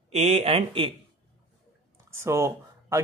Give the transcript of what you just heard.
A and A. So